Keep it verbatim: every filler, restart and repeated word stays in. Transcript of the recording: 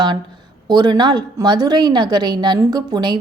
ஒரு நாள் மதுரை நகரை நன்கு புனை.